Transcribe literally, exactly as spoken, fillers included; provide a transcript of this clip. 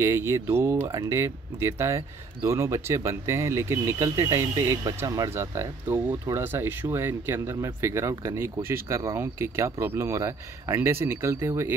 ये दो अंडे देता है, दोनों बच्चे बनते हैं, लेकिन निकलते टाइम पे एक बच्चा मर जाता है। तो वो थोड़ा सा इशू है इनके अंदर। मैं फिगर आउट करने की कोशिश कर रहा हूँ कि क्या प्रॉब्लम हो रहा है। अंडे से निकलते हुए।